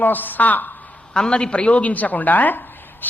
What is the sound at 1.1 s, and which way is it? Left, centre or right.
Speech, centre.